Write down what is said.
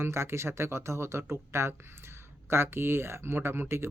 কাকির সাথে কথা হতো টুকটাক। কাকি মোটামুটি।